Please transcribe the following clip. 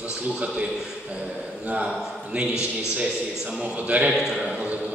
Заслухати на нинішній сесії самого директора Галину.